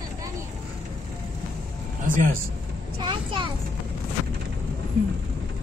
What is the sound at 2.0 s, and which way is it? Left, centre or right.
Speech, right.